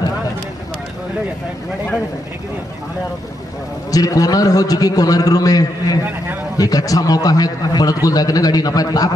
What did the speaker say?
चलिए कॉर्नर हो चुकी, कॉर्नर के रूप में एक अच्छा मौका है बढ़त गोल दागने गाड़ी नपाय।